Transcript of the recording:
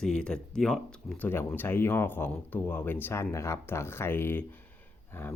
แต่ยี่ห้อส่วนใหญ่ผมใช้ยี่ห้อของตัวเวนชั่นนะครับแต่ใคร